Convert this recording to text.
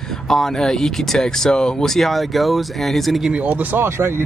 on EcuTek. So we'll see how it goes, and he's gonna give me all the sauce, right?